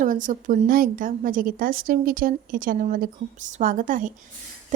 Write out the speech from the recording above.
सर्वांचं पुन्हा एकदा माझ्या गीता स्ट्रीम किचन या चॅनलमध्ये खूप स्वागत आहे. तर